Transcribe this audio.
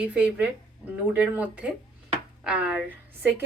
Favourite নুডের মধ্যে। আর second.